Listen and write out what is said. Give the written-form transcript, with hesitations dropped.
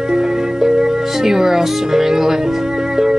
See where else they're mingling.